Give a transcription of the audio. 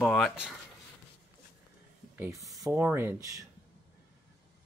Bought a 4-inch.